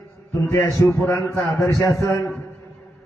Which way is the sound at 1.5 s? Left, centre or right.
Left.